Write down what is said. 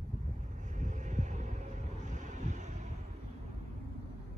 (no speech)